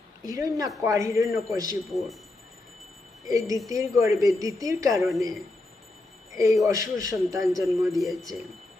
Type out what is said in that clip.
হিরণ্যাক্ষ আর হিরণ্যকশিপুর এই দিতির গর্ভে, দিতির কারণে এই অসুর সন্তান জন্ম দিয়েছে।